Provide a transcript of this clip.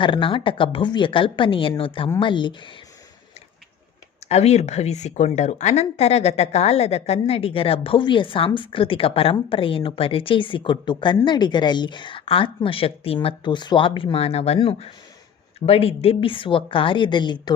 ಕರ್ನಾಟಕ ಭವ್ಯ ಕಲ್ಪನೆಯನ್ನು ತಮ್ಮಲ್ಲಿ ಆವಿರ್ಭವಿಸಿಕೊಂಡರು. ಅನಂತರ ಗತಕಾಲದ ಕನ್ನಡಿಗರ ಭವ್ಯ ಸಾಂಸ್ಕೃತಿಕ ಪರಂಪರೆಯನ್ನು ಪರಿಚಯಿಸಿಕೊಟ್ಟು ಕನ್ನಡಿಗರಲ್ಲಿ ಆತ್ಮಶಕ್ತಿ ಮತ್ತು ಸ್ವಾಭಿಮಾನವನ್ನು ಬಡಿದೆಬ್ಬಿಸುವ ಕಾರ್ಯದಲ್ಲಿ.